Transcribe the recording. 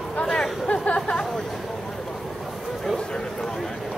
Oh, there.